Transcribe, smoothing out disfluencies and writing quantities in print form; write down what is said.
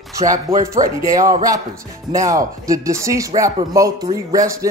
Trap Boy Freddy, they all rappers. Now, the deceased rapper Mo3, rest